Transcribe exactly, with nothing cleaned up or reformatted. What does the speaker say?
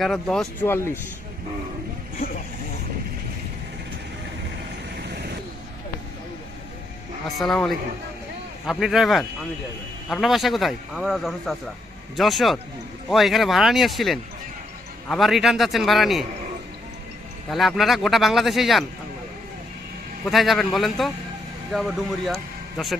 এগারো দশ চুয়াল্লিশ। আসসালামু আলাইকুম। আপনি ড্রাইভার? আমি ড্রাইভার। আপনার বাসা কোথায়? আমরা যশোর চাচড়া। যশোর। ও, এখানে ভাড়া নিয়ে এসেছিলেন, আবার রিটার্ন যাচ্ছেন ভাড়া নিয়ে। তাহলে আপনারা গোটা বাংলাদেশেই যান? কোথায় যাবেন বলেন তো? যাবো ডুমুরিয়া। যশোর।